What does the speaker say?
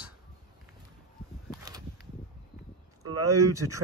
Loads of